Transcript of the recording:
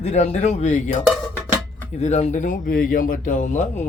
ഇത് രണ്ടിനും ഉപയോഗിക്കാം. ഇത് രണ്ടിനും ഉപയോഗിക്കാൻ പറ്റാവുന്ന.